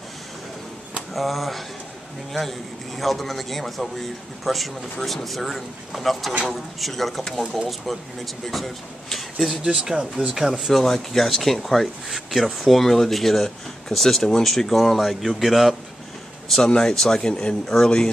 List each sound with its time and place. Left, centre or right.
1.1 s speech: centre
3.0 s speech: centre
9.5 s speech: centre
10.5 s speech: centre